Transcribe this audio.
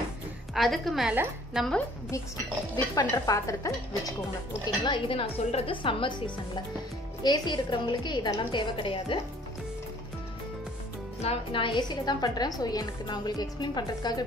அதுக்கு மேலே நம்ம விப் பண்ணுற பாத்திரத்தை வச்சுக்கோங்க. ஓகேங்களா? இது நான் சொல்கிறது சம்மர் சீசனில். ஏசி இருக்கிறவங்களுக்கு இதெல்லாம் தேவை கிடையாது. நான் ஏசியில் தான் பண்ணுறேன். ஸோ எனக்கு நான் உங்களுக்கு எக்ஸ்பிளைன் பண்ணுறதுக்காக.